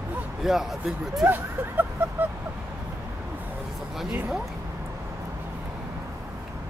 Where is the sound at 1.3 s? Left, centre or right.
Right.